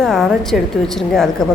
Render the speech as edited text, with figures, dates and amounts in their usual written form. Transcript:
அரைச்சி எடுத்து வச்சுருங்க. அதுக்கப்புறம்.